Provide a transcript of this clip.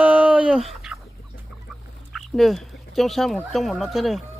Nè, trong sao một trong một nó thế này.